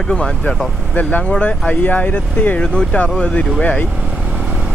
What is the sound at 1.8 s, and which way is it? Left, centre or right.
Speech, left.